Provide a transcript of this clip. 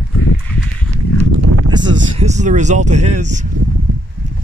This is the result of his.